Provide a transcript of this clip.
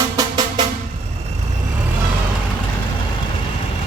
(no speech)